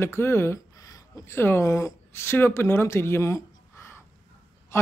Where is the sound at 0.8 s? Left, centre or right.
Left.